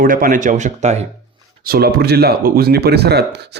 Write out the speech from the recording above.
एवढ्या पाण्याची आवश्यकता आहे. सोलापूर जिल्हा व उजनी परिसरात.